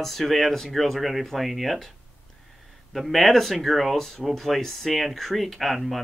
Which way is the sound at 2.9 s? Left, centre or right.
Centre.